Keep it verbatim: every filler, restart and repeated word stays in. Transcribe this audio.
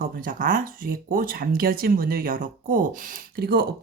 분사가 수식했고 잠겨진 문을 열었고 그리고.